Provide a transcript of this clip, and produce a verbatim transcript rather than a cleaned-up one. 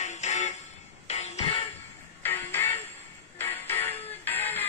Empat, lima, enam, tujuh, delapan.